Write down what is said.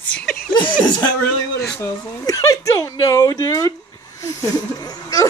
Is that really what it smells like? I don't know, dude.